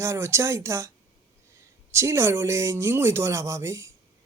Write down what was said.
ကတော့ကြိုက်သားကြီးလာတော့လဲညင်းငွေသွားတာပါပဲ။